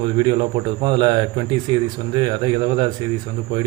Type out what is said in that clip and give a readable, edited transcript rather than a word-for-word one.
வீடியோலாம் போட்டிருப்போம். அதில் 20 சீரீஸ் வந்து, அதாவது 20வது சீரீஸ் வந்து போயிடுச்சு.